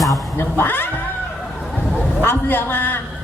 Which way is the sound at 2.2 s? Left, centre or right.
Left.